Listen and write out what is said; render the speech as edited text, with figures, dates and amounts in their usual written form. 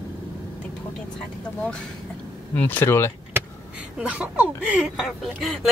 They put inside the box. ស្រួលទេ No.